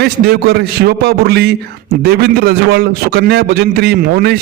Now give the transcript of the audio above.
Devkar, Shivappa Burli, Devendra Rajwal, Sukanya Bhajantri, Mounesh.